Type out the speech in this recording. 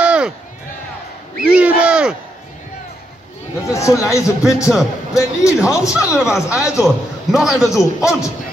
Liebe! Das ist zu leise, bitte. Berlin, Hauptstadt oder was? Also, noch ein Versuch. Und.